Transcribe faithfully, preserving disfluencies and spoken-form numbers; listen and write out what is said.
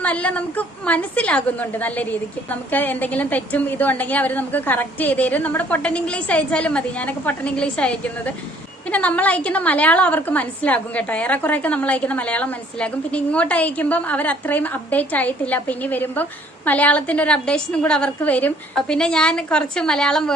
നല്ല നമുക്ക് മനസ്സിലാകുന്നുണ്ട് നല്ല രീതിക്ക്. നമുക്ക് എന്തെങ്കിലും തെറ്റും ഇതും ഉണ്ടെങ്കിൽ അവർ നമുക്ക് കറക്റ്റ് ചെയ്ത് തരും. നമ്മുടെ പൊട്ടൻ ഇംഗ്ലീഷ് അയച്ചാലും മതി. ഞാനൊക്കെ പൊട്ടൻ ഇംഗ്ലീഷ് അയക്കുന്നത്. പിന്നെ നമ്മൾ അയക്കുന്ന മലയാളം അവർക്ക് മനസ്സിലാകും കേട്ടോ. ഏറെക്കുറെയൊക്കെ നമ്മൾ അയക്കുന്ന മലയാളം മനസ്സിലാകും. പിന്നെ ഇങ്ങോട്ട് അയക്കുമ്പം അവർ അത്രയും അപ്ഡേറ്റ് ആയിട്ടില്ല. അപ്പം ഇനി വരുമ്പം മലയാളത്തിന്റെ ഒരു അപ്ഡേഷനും കൂടെ അവർക്ക് വരും. പിന്നെ ഞാൻ കുറച്ച് മലയാളം.